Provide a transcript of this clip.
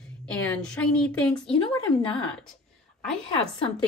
And shiny things. You know what I'm not? I have something.